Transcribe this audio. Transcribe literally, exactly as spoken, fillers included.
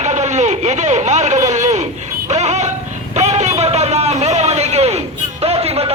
ಮಾರ್ಗದಲ್ಲಿ, ಇದೇ ಮಾರ್ಗದಲ್ಲಿ ಬೃಹತ್ ಪ್ರತಿಭಟನಾ ಮೆರವಣಿಗೆ, ಪ್ರತಿಭಟನಾ.